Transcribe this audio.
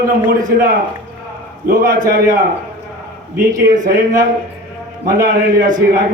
ಮೂಡಿಸಿದ ಯೋಗಾಚಾರ್ಯ BK Iyengar, ಮಲ್ಲಾಡಹಳ್ಳಿಯ Shri.